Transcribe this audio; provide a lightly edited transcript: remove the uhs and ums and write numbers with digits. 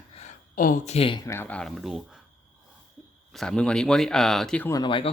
โอเคนะครับเรามาดู สามมือวันนี้ที่คำนวณเอาไว้ก็